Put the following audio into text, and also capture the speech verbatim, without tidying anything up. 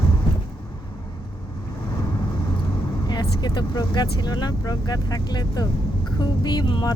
আজকে তো প্রজ্ঞা ছিল না, প্রজ্ঞা থাকলে তো খুবই মজা।